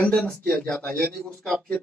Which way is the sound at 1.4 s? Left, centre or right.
Centre.